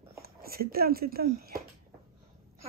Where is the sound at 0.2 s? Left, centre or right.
Right.